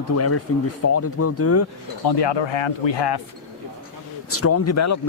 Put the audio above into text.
Do everything we thought it will do. On the other hand, we have strong development.